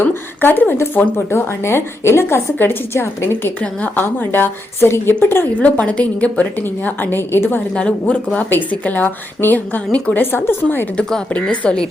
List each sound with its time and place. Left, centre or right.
0.0 s a sound: left
0.9 s a woman's voice: left
3.6 s a woman's voice: centre
5.5 s a woman's voice: left
7.8 s a woman's voice: centre
10.9 s speech: centre